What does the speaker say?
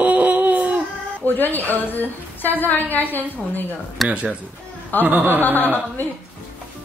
我觉得你儿子下次他应该先从那个没有下次。哦，没。